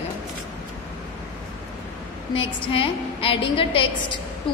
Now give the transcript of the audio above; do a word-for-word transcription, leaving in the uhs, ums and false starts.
Next है adding a text.